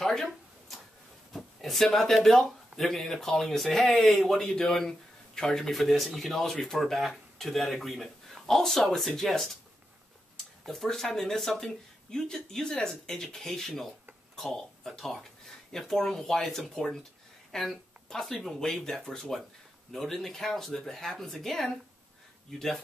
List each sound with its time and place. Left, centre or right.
0.0 s a sound: centre
1.9 s speech: centre
4.4 s speech: centre
5.7 s speech: centre